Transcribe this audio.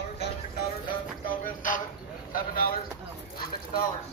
$6, $6, $7, $6.